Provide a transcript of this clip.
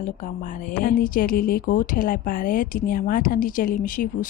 လို့ကောင်းပါတယ်။ထန်းသီးဂျယ်လီလေးကိုထည့်လိုက်ပါတယ်။ဒီနေရာမှာထန်းသီးဂျယ်လီမရှိဘူး။